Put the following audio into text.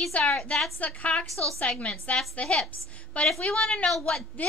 That's the coxal segments, that's the hips. But if we want to know what